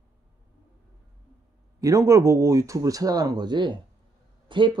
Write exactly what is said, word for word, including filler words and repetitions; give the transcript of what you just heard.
이런 걸 보고 유튜브를 찾아가는 거지. 테이프.